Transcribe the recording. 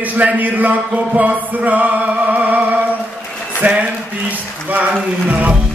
És lenyírlak kopaszra, Szent Istvánnak.